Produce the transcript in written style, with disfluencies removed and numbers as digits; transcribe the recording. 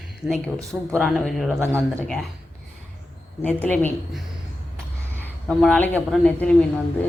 இன்றைக்கி ஒரு சூப்பரான வீடியோவில் தாங்க வந்திருக்கேன். நெத்திலி மீன் ரொம்ப நாளைக்கு அப்புறம் நெத்திலி மீன் வந்து.